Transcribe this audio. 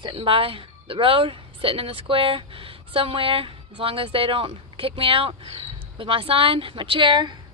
Sitting by the road, sitting in the square somewhere, as long as they don't kick me out with my sign, my chair.